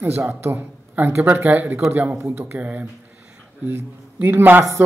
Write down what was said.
Esatto, anche perché ricordiamo appunto che il mazzo